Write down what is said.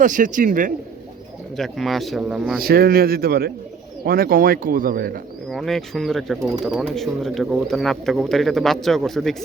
সে চিনবে। যাক মাশাআল্লাহ মাশাআল্লাহ, সে নিয়ে যেতে পারে। অনেক অমায়িক কবুতর ভাই এটা। অনেক সুন্দর একটা কবুতর, অনেক সুন্দর একটা কবুতর, নাপ্তা কবুতর। এটা তো বাচ্চাও করছে দেখছি।